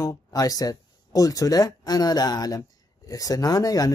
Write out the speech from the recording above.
I said. قلت له أنا لا أعلم. هنا يعني.